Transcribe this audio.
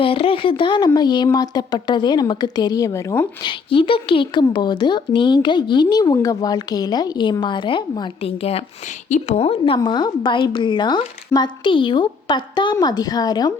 பிறகு தான் நம்ம ஏமாற்றப்பட்டதே நமக்கு தெரிய வரும். இதை கேட்கும்போது நீங்கள் இனி உங்கள் வாழ்க்கையில் ஏமாற மாட்டீங்க. இப்போது நம்ம பைபிளில் மத்தேயு 10ஆம் அதிகாரம்.